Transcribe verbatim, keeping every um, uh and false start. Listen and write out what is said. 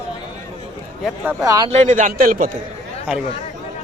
ఎట్లా ఆన్లైన్ ఇది అంతా వెళ్ళిపోతుంది. హరిగోండి.